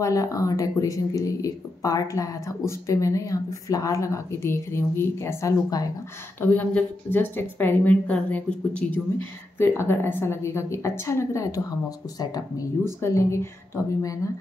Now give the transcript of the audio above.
वाला डेकोरेशन के लिए एक पार्ट लाया था, उस पर मैं ना यहाँ पे फ्लावर लगा के देख रही हूँ कि कैसा लुक आएगा। तो अभी हम जब जस्ट एक्सपेरिमेंट कर रहे हैं कुछ कुछ चीज़ों में, फिर अगर ऐसा लगेगा कि अच्छा लग रहा है तो हम उसको सेटअप में यूज़ कर लेंगे। तो अभी मैं ना।